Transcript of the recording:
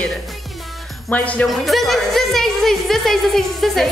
Mãe, a gente deu muita sorte. 16, 16, 16, 16, 16, 16.